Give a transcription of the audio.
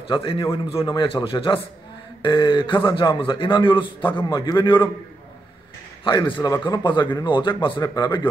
En iyi oyunumuzu oynamaya çalışacağız. Kazanacağımıza inanıyoruz. Takımıma güveniyorum. Hayırlısıyla bakalım pazar günü ne olacak? Maçını hep beraber göreceğiz.